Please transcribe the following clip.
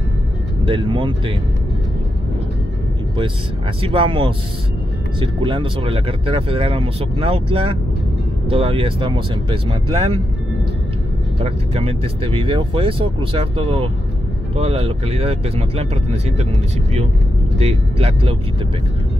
Del Monte. Y pues así vamos circulando sobre la carretera federal Amozoc-Nautla. Todavía estamos en Pezmatlán. Prácticamente este video fue eso, cruzar toda la localidad de Pezmatlán, perteneciente al municipio de Tlatlauquitepec.